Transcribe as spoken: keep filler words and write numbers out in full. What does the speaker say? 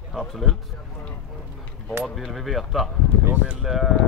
Absolut. Vad vill vi veta? Jag vill eh,